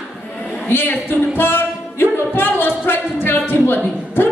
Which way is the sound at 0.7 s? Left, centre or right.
Left.